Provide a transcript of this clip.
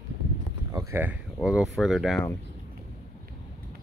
Okay, we'll go further down.